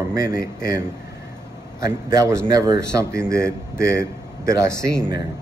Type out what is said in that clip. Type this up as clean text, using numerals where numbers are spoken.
A minute, and that was never something that I seen there.